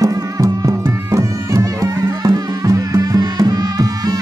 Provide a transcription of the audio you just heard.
(no speech)